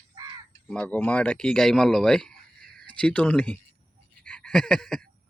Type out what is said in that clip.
মা গো মা, এটা কি গাই মারলো ভাই? চিতল নি।